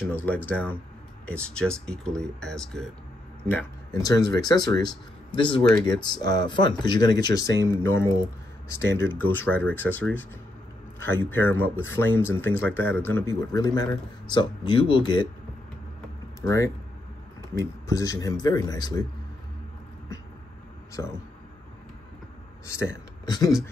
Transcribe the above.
Those legs down, it's just equally as good. Now, in terms of accessories, this is where it gets fun, because you're going to get your same normal standard Ghostrider accessories. How you pair them up with flames and things like that are going to be what really matter. So you will get, right? Let me position him very nicely. So, stand.